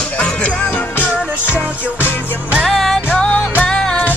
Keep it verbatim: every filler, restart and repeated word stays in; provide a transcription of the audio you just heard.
Girl, I'm gonna show you when you're mine, oh mine.